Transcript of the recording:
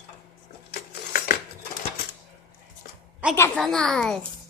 I got the knife.